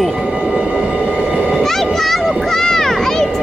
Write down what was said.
Kijk aan elkaar! 1,